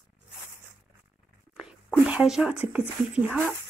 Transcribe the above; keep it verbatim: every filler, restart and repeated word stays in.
كل حاجة تكتبي فيها.